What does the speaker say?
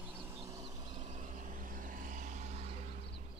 (no speech)